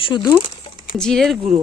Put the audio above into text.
শুধু জিরের গুঁড়ো।